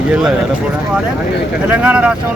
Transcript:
తెలంగాణ రాష్ట్రంలో.